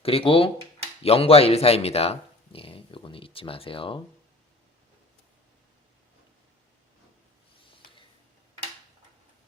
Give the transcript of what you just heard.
그리고 0과 1 사이입니다. 예, 요거는 잊지 마세요.